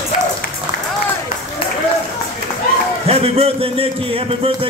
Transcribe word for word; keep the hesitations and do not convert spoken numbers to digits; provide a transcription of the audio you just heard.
Happy birthday, Nikki. Happy birthday.